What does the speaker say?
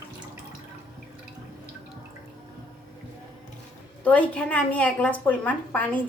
তো এইখানে আমি 1 গ্লাস পরিমাণ পানি।